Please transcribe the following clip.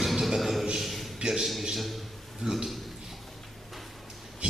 To będą już pierwszym jeszcze w lutym.